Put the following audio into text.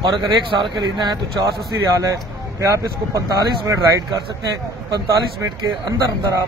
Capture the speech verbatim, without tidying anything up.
और अगर एक साल के लेना है तो चार सौ अस्सी रियाल है। फिर आप इसको पैंतालीस मिनट राइड कर सकते हैं। पैंतालीस मिनट के अंदर अंदर आप।